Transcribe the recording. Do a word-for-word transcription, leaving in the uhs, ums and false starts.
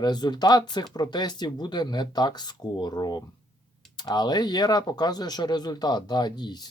Результат цих протестів буде не так скоро. Але Єра показує, що результат, да, дійсно.